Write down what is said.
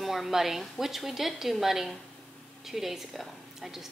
More mudding, which we did do mudding 2 days ago. I just